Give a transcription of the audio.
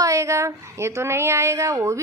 आएगा, ये तो नहीं आएगा, वो भी।